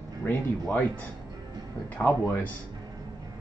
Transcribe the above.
Randy White for the Cowboys.